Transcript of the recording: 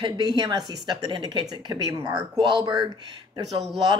Could be him. I see stuff that indicates it could be Mark Wahlberg. There's a lot